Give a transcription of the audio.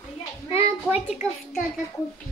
А котиков что-то купить.